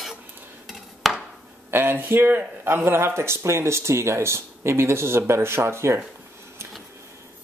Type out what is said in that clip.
And here, I'm gonna have to explain this to you guys. Maybe this is a better shot here.